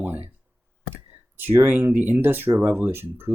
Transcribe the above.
동안에. During the Industrial Revolution. 그